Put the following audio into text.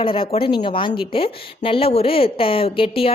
கலராக கூட நீங்கள் வாங்கிட்டு நல்ல ஒரு கெட்டியான.